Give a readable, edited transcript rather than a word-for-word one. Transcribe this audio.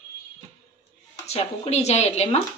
જરાક ઉકળી જાય એટલે એમાં.